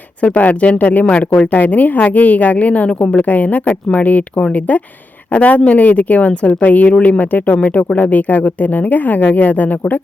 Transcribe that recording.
ಸ್ವಲ್ಪ ಅರ್ಜೆಂಟಲ್ಲಿ ಮಾಡ್ಕೊಳ್ತಾ ಇದ್ದೀನಿ. ಹಾಗೆ ಈಗಾಗಲೇ ನಾನು ಕುಂಬಳಕಾಯಿಯನ್ನು ಕಟ್ ಮಾಡಿ ಇಟ್ಕೊಂಡಿದ್ದೆ. ಅದಾದಮೇಲೆ ಇದಕ್ಕೆ ಒಂದು ಸ್ವಲ್ಪ ಈರುಳ್ಳಿ ಮತ್ತು ಟೊಮೆಟೊ ಕೂಡ ಬೇಕಾಗುತ್ತೆ ನನಗೆ, ಹಾಗಾಗಿ ಅದನ್ನು ಕೂಡ.